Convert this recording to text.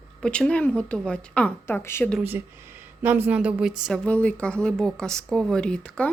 Починаємо готувати. А, так, ще, друзі, нам знадобиться велика глибока сковорідка.